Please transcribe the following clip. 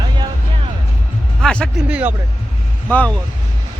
હા, શક્તિ બે આપણે બાવર.